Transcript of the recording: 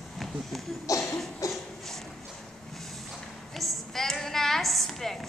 This is better than I expected.